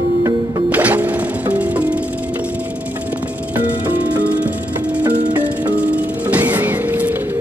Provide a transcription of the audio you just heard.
(no speech)